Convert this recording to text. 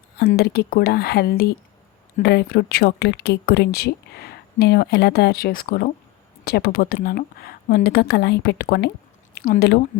అందరికీ కూడా healthy dry fruit chocolate cake గురించి నేను ఎలా తయారు చేసుకోవాలో చెప్పబోతున్నాను. ముందుగా కళాయి పెట్టుకొని అందులో.